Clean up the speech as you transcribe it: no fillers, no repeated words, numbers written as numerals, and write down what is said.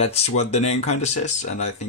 That's what the name kind of says, and I think